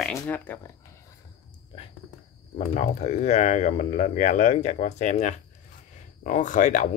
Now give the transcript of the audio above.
Bản hết các bạn. Mình nổ thử rồi mình lên ga lớn cho các bạn xem nha. Nó khởi động.